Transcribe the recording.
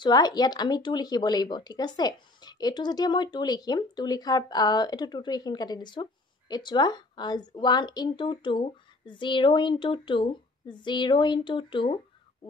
চোৱা, ইয়াত আমি 2 লিখিব লাগিব, ঠিক আছে? এইটো যেতিয়া মই 2 লিখিম, 2 লিখাৰ এইটো 2টো এইখিনি কাটি দিছোঁ। এইটো চোৱা, 1 into 2, 0 into 2, 0 into 2।